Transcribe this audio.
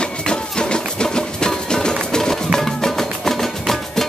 (no speech)